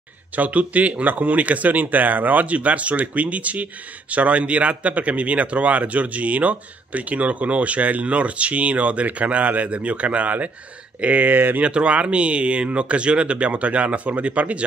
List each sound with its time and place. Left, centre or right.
0.4 s a man's voice: right
11.3 s speech: right
11.6 s a man's voice: right